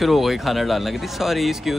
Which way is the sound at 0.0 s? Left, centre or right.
Centre.